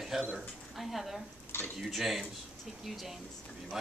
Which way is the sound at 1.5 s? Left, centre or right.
Left.